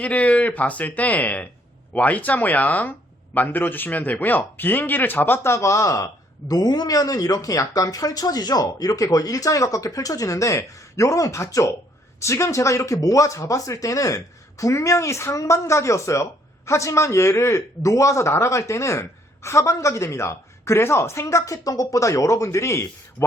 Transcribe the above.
를 봤을 때 Y자 모양 만들어 주시면 되고요. 비행기를 잡았다가 놓으면은 이렇게 약간 펼쳐지죠? 이렇게 거의 일자에 가깝게 펼쳐지는데 여러분 봤죠? 지금 제가 이렇게 모아 잡았을 때는 분명히 상반각이었어요. 하지만 얘를 놓아서 날아갈 때는 하반각이 됩니다. 그래서 생각했던 것보다 여러분들이